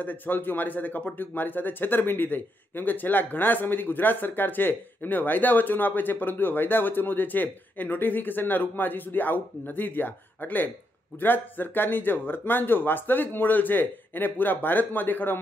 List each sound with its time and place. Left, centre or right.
0.0 s speech: left